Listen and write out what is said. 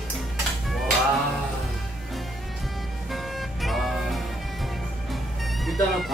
와. 아. 일단은.